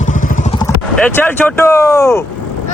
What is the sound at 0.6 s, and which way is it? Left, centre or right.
Speech, centre.